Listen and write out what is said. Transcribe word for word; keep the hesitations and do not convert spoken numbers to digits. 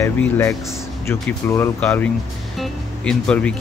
Heavy legs जो कि floral carving इन पर भी।